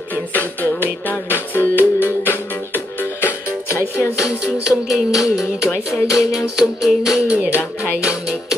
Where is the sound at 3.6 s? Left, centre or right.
Left.